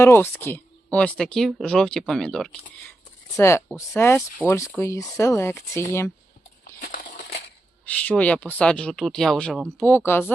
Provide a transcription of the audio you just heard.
Ровські. Ось такі жовті помідорки. Це усе з польської селекції. Що я посаджу тут, я вже вам показала.